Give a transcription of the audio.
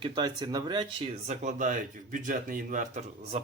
Китайці навряд чи закладають в бюджетний інвертор.